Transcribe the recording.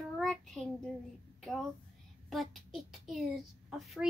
Rectangle, but it is a free.